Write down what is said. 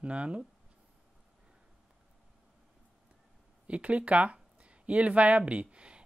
Nano e clicar e ele vai abrir.